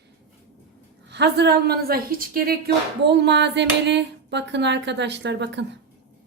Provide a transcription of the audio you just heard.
Hazır almanıza hiç gerek yok. Bol malzemeli. Bakın arkadaşlar, bakın.